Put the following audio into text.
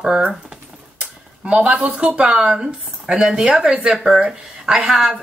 I'm all about those coupons. And then the other zipper, I have